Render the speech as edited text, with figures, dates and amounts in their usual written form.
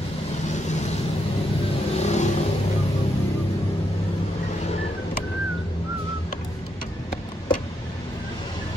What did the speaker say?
(no speech)